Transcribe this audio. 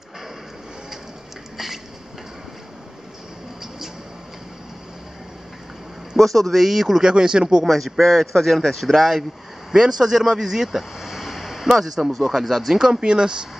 Gostou do veículo? Quer conhecer um pouco mais de perto, fazer um test drive? Venha nos fazer uma visita. Nós estamos localizados em Campinas.